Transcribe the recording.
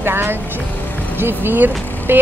De vir.